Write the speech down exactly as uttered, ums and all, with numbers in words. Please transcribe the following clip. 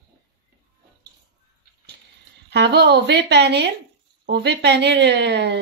هوا اوه پنیر، اوه پنیر.